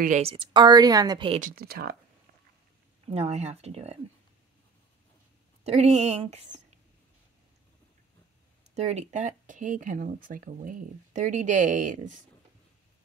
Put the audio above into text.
Days. It's already on the page at the top. No, I have to do it. 30 inks. 30, that K kind of looks like a wave. 30 days.